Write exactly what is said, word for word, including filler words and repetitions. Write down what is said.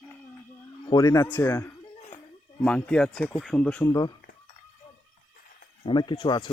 হরিণ আছে, মাংকি আছে, খুব সুন্দর সুন্দর অনেক কিছু আছে।